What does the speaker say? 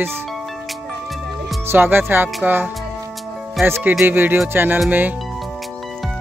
स्वागत है आपका SKD video channel में।